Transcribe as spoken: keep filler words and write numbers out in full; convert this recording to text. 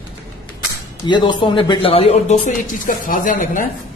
ये दोस्तों हमने बिट लगा ली। और दोस्तों एक चीज का खास ध्यान रखना है।